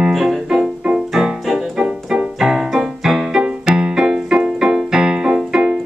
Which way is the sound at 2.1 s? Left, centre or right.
Centre.